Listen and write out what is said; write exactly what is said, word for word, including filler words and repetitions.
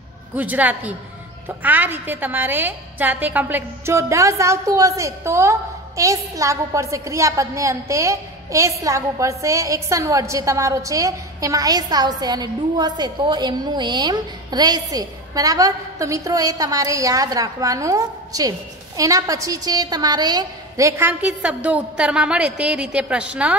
ગુજરાતી. તો આ રીતે તમારે જાતે કમ્પ્લીટ. જો ડઝ આવતું હશે તો એસ લાગુ પડશે, ક્રિયાપદને અંતે એસ લાગુ પડશે. એક્શન વર્ડ જે તમારો છે એમાં એસ આવશે અને ડુ હશે તો એમનું એમ રહેશે, બરાબર? તો મિત્રો, એ તમારે યાદ રાખવાનું છે. એના પછી છે તમારે રેખાંકિત શબ્દો ઉત્તરમાં મળે તે રીતે પ્રશ્ન.